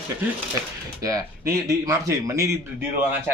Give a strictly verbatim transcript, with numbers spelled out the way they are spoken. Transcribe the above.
Ya, ini di maaf sih, ini di, di ruangan saya.